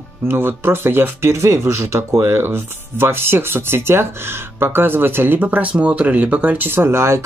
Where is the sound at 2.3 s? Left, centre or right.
Right.